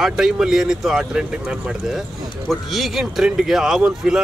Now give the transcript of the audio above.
ಆ ಟೈಮಲ್ಲಿ ಏನಿತ್ತು ಆ ಟ್ರೆಂಡಿಗೆ ನಾನು ಮಾಡಿದೆ. ಬಟ್ ಈಗಿನ ಟ್ರೆಂಡ್ಗೆ ಆ ಒಂದು.